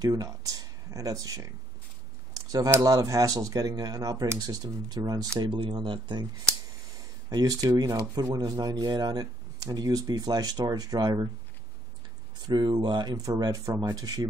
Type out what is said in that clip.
Do not. And that's a shame. So I've had a lot of hassles getting an operating system to run stably on that thing. I used to, you know, put Windows 98 on it and a USB flash storage driver through infrared from my Toshiba.